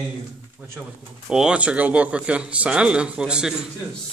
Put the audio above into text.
Va čia vat kur. O, čia gal buvo kokia salė, klausyk. Pirtis.